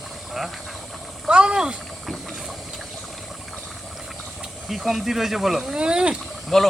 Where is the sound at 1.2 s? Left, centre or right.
Centre.